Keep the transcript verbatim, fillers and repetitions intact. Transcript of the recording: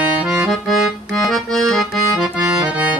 (no speech)